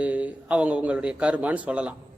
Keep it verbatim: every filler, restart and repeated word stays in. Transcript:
அவங்க உங்களுடைய கர்மான்னு சொல்லலாம்.